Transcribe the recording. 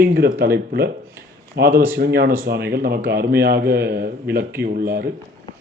அப்படிங்கிற தலைப்பில் மாதவ சிவஞான சுவாமிகள் நமக்கு அருமையாக விளக்கி உள்ளார்.